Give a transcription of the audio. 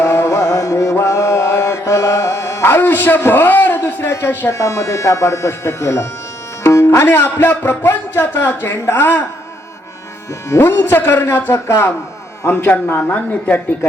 गावाने वाटला. आयुष्यभर दुसऱ्याच्या शेतामध्ये काबाड कष्ट केलं आणि आपल्या प्रपंचाचा झेंडा उंच करण्याचं काम आमच्या नानांनी त्या ठिकाणी.